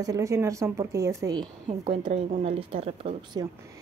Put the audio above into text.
Seleccionar son porque ya se encuentran en una lista de reproducción.